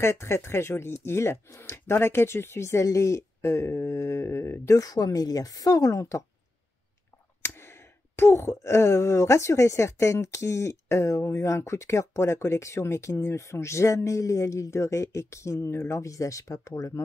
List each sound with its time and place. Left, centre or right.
0.0 s speech: left
4.7 s speech: left
7.4 s speech: left